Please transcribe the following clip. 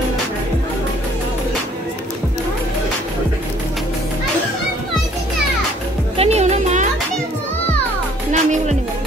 নিও না মা, না আমি এগুলো নিব।